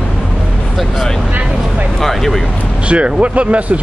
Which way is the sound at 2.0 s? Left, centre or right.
Centre.